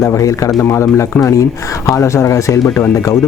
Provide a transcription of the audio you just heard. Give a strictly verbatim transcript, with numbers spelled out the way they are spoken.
அந்த வகையில் கடந்த மாதம் லக்னோ அணியின் ஆலோசகராக செயல்பட்டு வந்த கௌதம்.